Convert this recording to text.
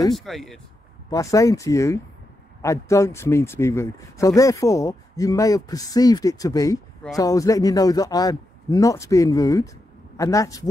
Escalated. By saying to you, I don't mean to be rude. So therefore, you may have perceived it to be. Right. So I was letting you know that I'm not being rude, and that's